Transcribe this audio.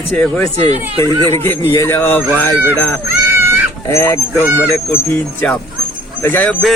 হয়েছে এদেরকে নিয়ে যাওয়া ভাই বেটা একদম মানে কঠিন চাপ। তা যাই হোক।